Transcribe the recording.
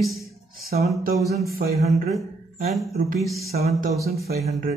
7500 and rupees 7500.